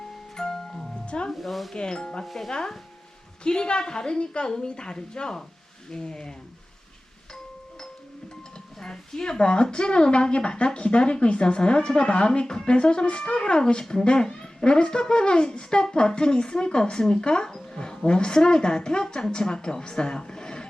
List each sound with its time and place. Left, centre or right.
0.3 s music: centre
1.0 s speech: left
1.3 s speech: centre
1.7 s a woman's voice: left
2.2 s speech: centre
3.4 s a woman's voice: left
8.8 s speech: left
9.4 s a child's voice: left